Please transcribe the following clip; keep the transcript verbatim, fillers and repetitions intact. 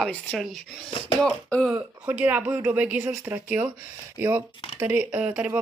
A vystřelíš. Jo, uh, hodně nábojů do Megy jsem ztratil. Jo, tady, uh, tady mám.